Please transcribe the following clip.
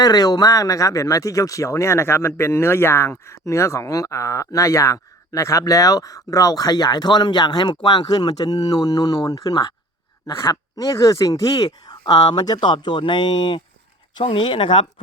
เร็วมากนะครับ เห็นไหมที่เขียวๆเนี่ยนะครับ มันเป็นเนื้อยางเนื้อของหน้ายางนะครับ แล้วเราขยายท่อน้ำยางให้มันกว้างขึ้น มันจะนูนนูนขึ้นมานะครับ นี่คือสิ่งที่ มันจะตอบโจทย์ใน ช่วงนี้นะครับ